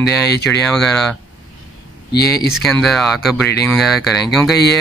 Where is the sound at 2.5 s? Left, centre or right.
Centre.